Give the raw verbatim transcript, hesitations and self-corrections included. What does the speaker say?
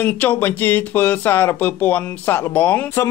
និងចុះបញ្ជីធ្វើសារពើភ័ណ្ឌសាកល្បង។